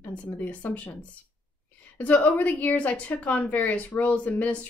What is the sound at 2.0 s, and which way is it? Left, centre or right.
Speech, centre.